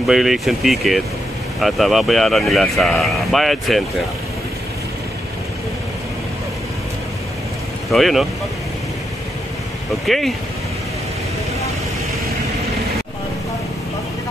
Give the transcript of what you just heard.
Violation ticket at babayaran nila sa Bayad Center. So yun, no? Okay.